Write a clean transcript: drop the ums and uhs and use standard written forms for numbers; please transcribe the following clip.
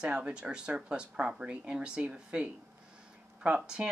Salvage or surplus property and receive a fee. Prop 10.